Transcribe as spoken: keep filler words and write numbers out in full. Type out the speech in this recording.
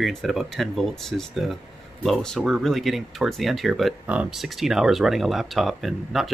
That about ten volts is the low. So we're really getting towards the end here, but um, sixteen hours running a laptop, and not just